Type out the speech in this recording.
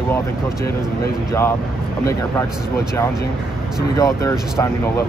Well, I think Coach Day does an amazing job of making our practices really challenging. So when we go out there, it's just time to let